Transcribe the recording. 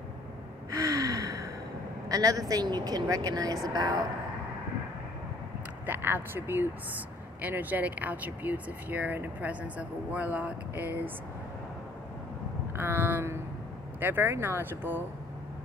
Another thing you can recognize about the attributes, energetic attributes, if you're in the presence of a warlock, is they're very knowledgeable.